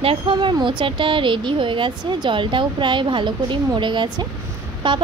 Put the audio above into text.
দেখো আমার মোচাটা রেডি হয়ে গেছে, জলটাও প্রায় ভালো করেই মরে গেছে। পাপা।